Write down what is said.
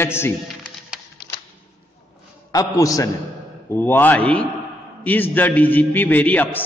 Let's see. अब question है, why is the DGP very upset?